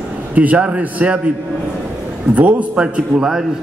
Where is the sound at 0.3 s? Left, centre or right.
Right.